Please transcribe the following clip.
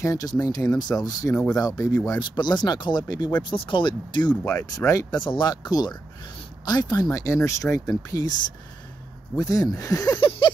Can't just maintain themselves, you know, without baby wipes, but let's not call it baby wipes. Let's call it dude wipes, right? That's a lot cooler. I find my inner strength and peace within.